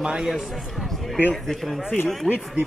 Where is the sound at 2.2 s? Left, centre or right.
Right.